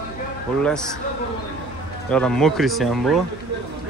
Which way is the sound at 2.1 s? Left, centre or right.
Centre.